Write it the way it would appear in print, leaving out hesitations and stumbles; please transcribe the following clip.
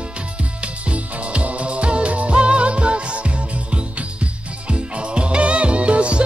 And purpose in the